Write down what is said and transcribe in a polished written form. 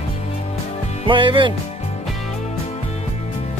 Come on, Avon.